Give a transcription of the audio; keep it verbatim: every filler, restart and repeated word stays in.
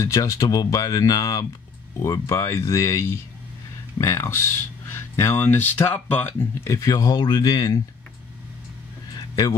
Adjustable by the knob or by the mouse. Now on this top button, if you hold it in, it will